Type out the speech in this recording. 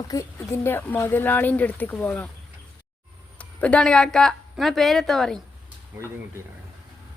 നമുക്ക് ഇതിന്റെ മുതലാളിന്റെ അടുത്തേക്ക് പോകാം. അപ്പോൾ ഇതാണ് കാക്ക, നിങ്ങളെ പേരെത്താ പറയും? മൊയ്തീൻകുട്ടിയാണ്.